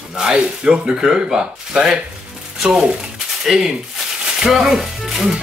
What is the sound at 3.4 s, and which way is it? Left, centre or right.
Speech, centre.